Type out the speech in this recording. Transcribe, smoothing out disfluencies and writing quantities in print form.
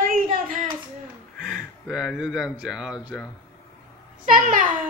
遇到他的时候。对啊，你就这样讲，好笑。干嘛？